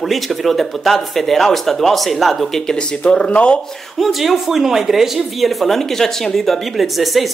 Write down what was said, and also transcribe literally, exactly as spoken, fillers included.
Política, virou deputado federal, estadual, sei lá do que que ele se tornou. Um dia eu fui numa igreja e vi ele falando que já tinha lido a Bíblia dezesseis.